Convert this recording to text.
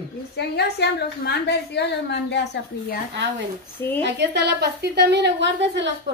Dicen, yo siempre los mando, yo los mandé a cepillar. Ah, bueno. Sí. Aquí está la pastita, mire, guárdeselas por